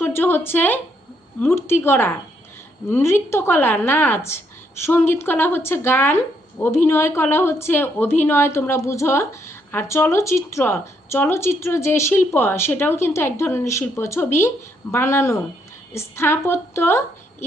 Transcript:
হচ্ছে মূর্তি গড়া, নৃত্যকলা নাচ, সঙ্গীতকলা হচ্ছে গান, অভিনয় কলা হচ্ছে অভিনয়, তোমরা বুঝো। আর চলচ্চিত্র, চলচ্চিত্র যে শিল্প সেটাও কিন্তু এক ধরনের শিল্প, ছবি বানানো। স্থাপত্য।